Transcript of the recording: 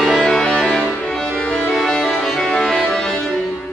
(no speech)